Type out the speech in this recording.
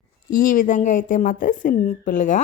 ఈ విధంగా అయితే మాత్రం సింపుల్గా.